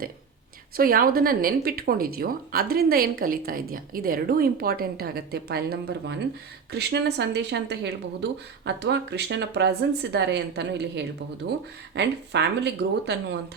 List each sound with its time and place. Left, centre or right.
0.8 s speech: right